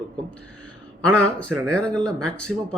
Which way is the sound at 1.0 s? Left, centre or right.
Centre.